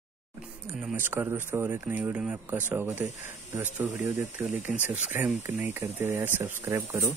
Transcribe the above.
नमस्कार दोस्तों, और एक नई वीडियो में आपका स्वागत है। दोस्तों वीडियो देखते हो लेकिन सब्सक्राइब नहीं करते हो यार, सब्सक्राइब करो।